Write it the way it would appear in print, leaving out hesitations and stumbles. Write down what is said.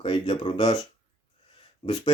І для продаж. Безпечно.